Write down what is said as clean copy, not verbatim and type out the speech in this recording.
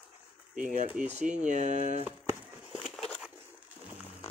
Tinggal isinya.